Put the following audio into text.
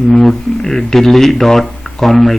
Delhi.com.